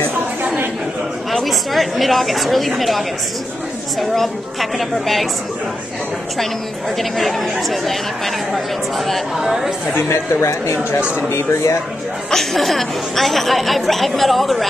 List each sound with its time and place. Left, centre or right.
1.3 s a woman's voice: centre
4.0 s a woman's voice: centre
7.0 s a woman's voice: centre
10.0 s speech: left
12.3 s a woman's voice: centre